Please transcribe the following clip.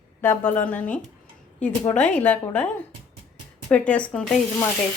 డబ్బాలోనని. ఇది కూడా ఇలా కూడా పెట్టేసుకుంటే ఇది మాకైతే.